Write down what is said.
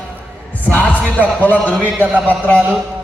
శాశ్వత కుల ధృవీకరణ పత్రాలు.